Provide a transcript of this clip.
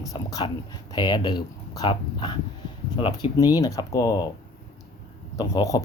สำคัญแท้เดิมครับ สำหรับคลิปนี้นะครับก็ ต้องขอขอบ